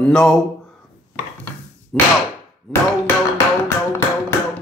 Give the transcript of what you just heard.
No. No. No, no, no, no, no, no.